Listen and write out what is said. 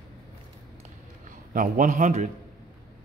Now 100.